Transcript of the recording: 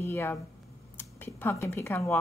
The pumpkin pecan